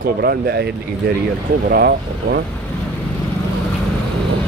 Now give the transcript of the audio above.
الكبرى، المعاهد الإدارية الكبرى.